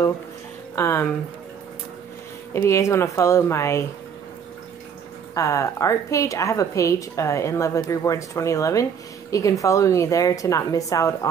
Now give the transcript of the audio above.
If you guys want to follow my art page, I have a page, In Love with Reborns 2011. You can follow me there to not miss out